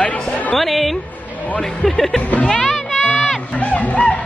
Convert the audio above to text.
Ladies. Morning. Morning. Yeah, Nat!